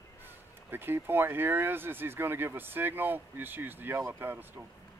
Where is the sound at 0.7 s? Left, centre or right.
Right.